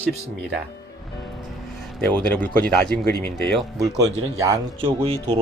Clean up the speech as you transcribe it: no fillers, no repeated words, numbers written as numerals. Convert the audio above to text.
싶습니다. 네, 오늘의 물건지 낮은 그림인데요. 물건지는 양쪽의 도로